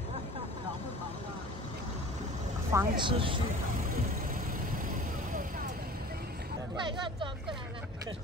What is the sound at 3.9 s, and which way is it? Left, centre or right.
Vehicle, right.